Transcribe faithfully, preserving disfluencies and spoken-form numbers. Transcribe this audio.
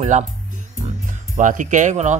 mười lăm. Và thiết kế của nó.